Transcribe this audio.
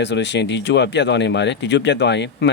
ဆိုလို့ရှိရင်ဒီကြိုးကပြတ်သွားနိုင်ပါတယ်ဒီကြိုးပြတ်သွားရင်မှန်။